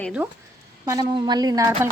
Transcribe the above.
లేదు. మనము మళ్ళీ నార్మల్.